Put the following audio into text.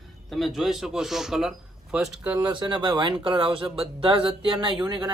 તમે જોઈ શકો છો colour. First colour છે ને ભાઈ, વાઇન કલર આવશે. બધા જ અત્યારના યુનિક અને.